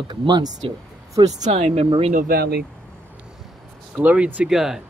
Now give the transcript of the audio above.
Monster. First time in Moreno Valley. Glory to God.